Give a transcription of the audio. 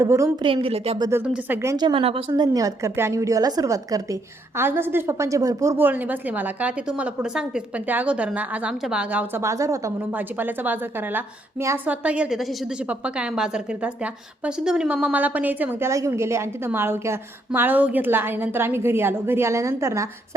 भरभरून प्रेम दिलं त्याबद्दल तुमचे सगळ्यांच्या मनापासून धन्यवाद करते आणि व्हिडिओला सुरुवात करते. आज ना सिद्धेश पप्पांचे भरपूर बोलणे बसले मला, का ते तुम्हाला पुढे सांगतेच, पण त्या अगोदर ना आज आमच्या गावचा बाजार होता म्हणून भाजीपाल्याचा बाजार करायला मी आज स्वतः गेलते. तसे सिद्धूचे पप्पा कायम बाजार करीत असत्या, पण सिद्धू म्हणे मम्मा मला पण यायचं, मग त्याला घेऊन गेले आणि तिथं माळव घेतला आणि नंतर आम्ही घरी आलो. घरी आल्यानंतर ना.